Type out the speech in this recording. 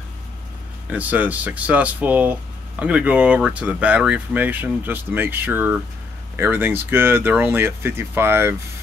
And it says successful. I'm going to go over to the battery information just to make sure everything's good. They're only at 55.